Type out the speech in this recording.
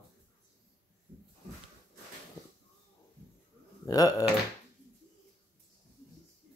Uh-oh.